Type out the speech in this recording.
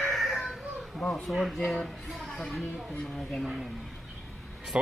Ba, soldier, submit, yung mga ganun. Gusto.